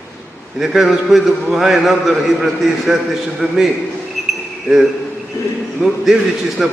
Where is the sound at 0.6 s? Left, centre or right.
Centre.